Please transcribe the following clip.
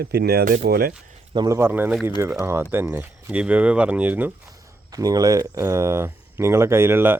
പിന്നെ അതേപോലെ നമ്മൾ പറഞ്ഞിരുന്ന ഗിവ് അവേ, തന്നെ ഗിവ് അവേ പറഞ്ഞിരുന്നു. നിങ്ങളെ കയ്യിലുള്ള